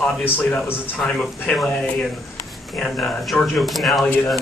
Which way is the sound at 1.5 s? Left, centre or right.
Centre.